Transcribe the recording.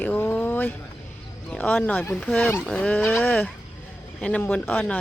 โอ้ย ให้อ้อนหน่อยบุญเพิ่ม เออ ให้น้ำมนต์อ้อนหน่อย